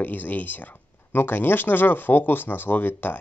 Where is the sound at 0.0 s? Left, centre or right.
Left.